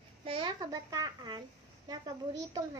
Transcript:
Mga kabataan na paboritong.